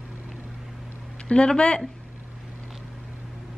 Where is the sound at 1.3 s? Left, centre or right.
Left.